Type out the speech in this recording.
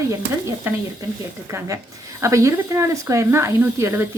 எண்கள் எத்தனை இருக்குன்னு கேட்டிருக்காங்க. அப்போ 24 ஸ்கொயர்னா 576.